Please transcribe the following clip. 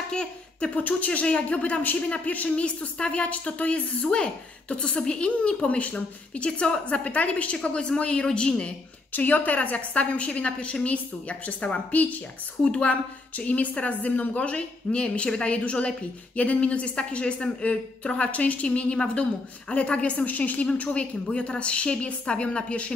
Takie te poczucie, że jak jŏ bydã siebie na piyrszym miejscu stawiać, to to je złe. To co sobie inni pomyślą. Wiycie co, zapytalibyście kogoś z mojej rodziny, czy jŏ teraz, jak stawiōm siebie na piyrszym miejscu, jak przestałam pić, jak schudłam, czy im jest teraz ze mną gorzej? Nie, mi się wydaje dużo lepiej. Jeden minus jest taki, że jestem, trochę częściej mnie nie ma w domu, ale tak jestem szczęśliwym człowiekiem, bo jŏ teraz siebie stawiōm na piyrsze